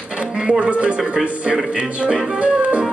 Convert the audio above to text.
Можно с песенкой сердечной.